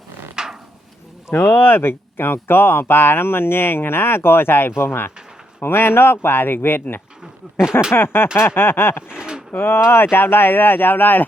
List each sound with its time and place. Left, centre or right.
0.4 s a sound: centre
1.4 s speech: left
4.8 s speech: left
5.5 s speech: left
7.4 s speech: right
7.9 s speech: left
9.0 s a sound: right
9.6 s speech: left